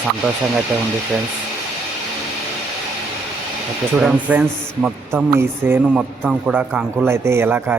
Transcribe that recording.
సంతోషంగా అయితే ఉంది ఫ్రెండ్స్. చూడండి ఫ్రెండ్స్, మొత్తం ఈ సేను మొత్తం కూడా కంకులు అయితే ఎలా.